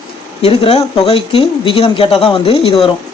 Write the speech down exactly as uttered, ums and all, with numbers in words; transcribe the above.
இருக்கிற தொகைக்கு விகிதம் கேட்டால் தான் வந்து இது வரும்.